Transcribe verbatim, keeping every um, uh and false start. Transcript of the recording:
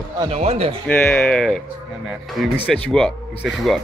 Oh, no wonder. Yeah. Yeah, man. We set you up. We set you up.